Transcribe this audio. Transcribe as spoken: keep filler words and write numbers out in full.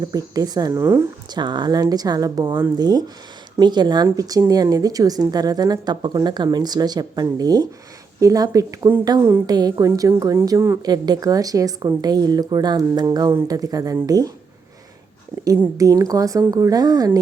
పెట్టేశాను. చాలా అంటే చాలా బాగుంది. మీకు ఎలా అనిపించింది అనేది చూసిన తర్వాత నాకు తప్పకుండా కమెంట్స్లో చెప్పండి. ఇలా పెట్టుకుంటూ ఉంటే కొంచెం కొంచెం డెకరేట్ చేసుకుంటే ఇల్లు కూడా అందంగా ఉంటుంది కదండి. దీనికోసం కూడా.